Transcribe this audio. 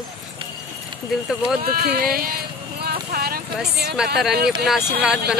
दिल तो बहुत दुखी है। बस माता रानी अपना आशीर्वाद बना।